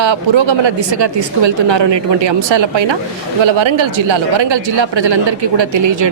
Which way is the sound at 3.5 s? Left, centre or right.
Right.